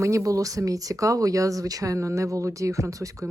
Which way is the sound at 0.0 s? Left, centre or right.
Right.